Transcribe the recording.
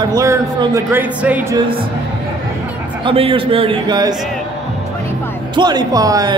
I've learned from the great sages. How many years married are you guys? 25. 25.